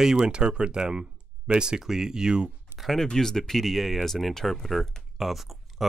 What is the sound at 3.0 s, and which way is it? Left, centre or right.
Speech, centre.